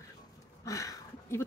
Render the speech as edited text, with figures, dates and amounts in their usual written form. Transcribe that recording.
И вот.